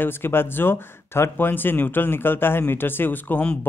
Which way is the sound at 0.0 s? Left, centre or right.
Left.